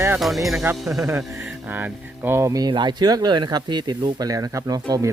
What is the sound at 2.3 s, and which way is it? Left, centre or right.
Speech, right.